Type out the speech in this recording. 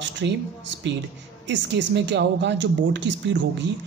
Stream speed. इस case में क्या होगा, जो बोट की स्पीड होगी।